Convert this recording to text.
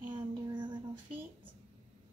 And do the little feet.